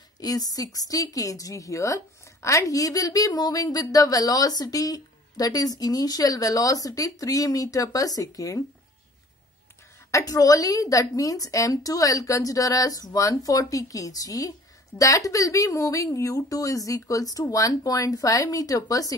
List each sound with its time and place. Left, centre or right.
0.2 s speech: left
10.2 s speech: left